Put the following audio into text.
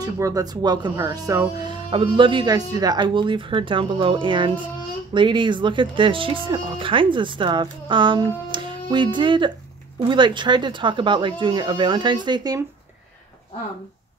World. Let's welcome her. So I would love you guys to do that. I will leave her down below. And ladies, look at this. She sent all kinds of stuff. We like tried to talk about like doing a Valentine's Day theme.